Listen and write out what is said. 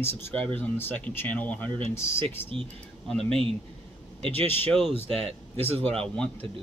Subscribers on the second channel, 160 on the main. It just shows that this is what I want to do.